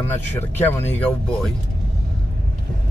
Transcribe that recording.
Cercavano i cowboy.